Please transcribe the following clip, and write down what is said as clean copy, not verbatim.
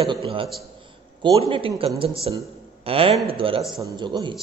ଯାକ clause କୋଅର୍ଡିନେଟିଂ conjunction and ଦ୍ୱାରା ସଂଯୋଗ ହେଇଛି।